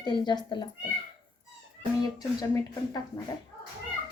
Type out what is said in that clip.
तेल जास्त लागतं. मी एक चमचा मीठ पण टाकणार आहे.